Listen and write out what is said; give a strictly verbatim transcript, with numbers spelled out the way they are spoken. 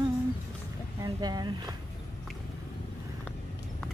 And then.